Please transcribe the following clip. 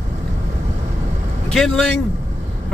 Kindling.